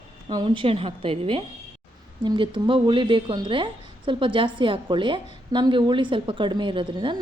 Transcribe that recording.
ಹುಣಸೆಹಣ್ಣು ಹಾಕ್ತಾಯಿದ್ದೀವಿ. ನಿಮಗೆ ತುಂಬ ಹುಳಿ ಬೇಕು ಅಂದರೆ ಸ್ವಲ್ಪ ಜಾಸ್ತಿ ಹಾಕ್ಕೊಳ್ಳಿ. ನಮಗೆ ಹುಳಿ ಸ್ವಲ್ಪ ಕಡಿಮೆ ಇರೋದ್ರಿಂದ.